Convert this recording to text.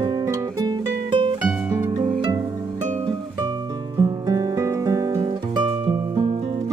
(no speech)